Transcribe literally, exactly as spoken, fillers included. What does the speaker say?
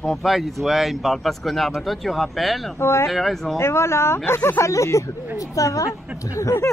Répond pas, ils disent ouais, il me parle pas ce connard. Bah toi tu rappelles, Ouais. Tu as eu raison. Et voilà. Merci Cindy. Ça va?